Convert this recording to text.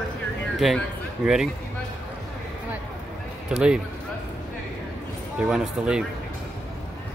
Okay, you ready? What? To leave. They want us to leave.